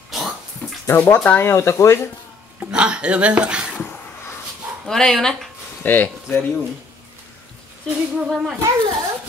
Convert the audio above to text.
Eu vou botar, hein, outra coisa. Ah, eu mesmo. Agora é eu, né? É. 0 e 1. Você viu que não vai mais.